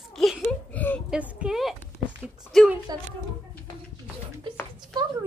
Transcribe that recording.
Biscuit. Biscuit's doing something. Biscuit's following.